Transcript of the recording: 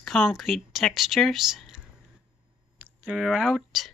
Concrete textures throughout.